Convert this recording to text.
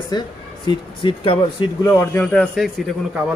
আছে। Seat cover, সিটগুলো অরিজিনালটা আছে, সিটে কোনো কাভার।